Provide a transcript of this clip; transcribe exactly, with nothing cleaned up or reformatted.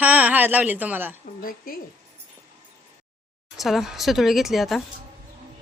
हां, हळद लावली तुम्हाला. चला, सुतळी घेतली आता.